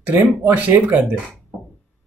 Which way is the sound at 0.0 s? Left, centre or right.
Right.